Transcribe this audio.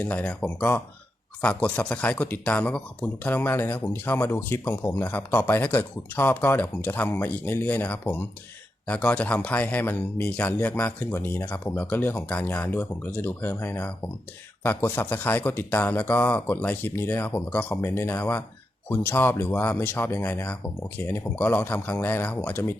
ช่นไรนะครับผมก็ ฝากกด Subscribe กดติดตามแล้วก็ขอบคุณทุกท่านมากๆเลยนะครับผมที่เข้ามาดูคลิปของผมนะครับ ต่อไปถ้าเกิดคุณชอบก็เดี๋ยวผมจะทำมาอีกเรื่อยๆนะครับผม แล้วก็จะทำไพ่ให้มันมีการเลือกมากขึ้นกว่านี้นะครับผมแล้วก็เรื่องของการงานด้วยผมก็จะดูเพิ่มให้นะครับผมฝากกด Subscribe กดติดตามแล้วก็กดไลค์คลิปนี้ด้วยนะครับผมแล้วก็คอมเมนต์ด้วยนะว่าคุณชอบหรือว่าไม่ชอบยังไงนะครับผมโอเคอันนี้ผมก็ลองทำครั้งแรกนะครับผมอาจจะมี